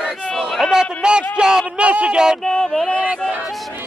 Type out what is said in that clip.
And that the next job in Michigan.